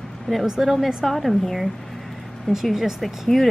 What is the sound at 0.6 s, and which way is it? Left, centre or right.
A woman's voice, centre.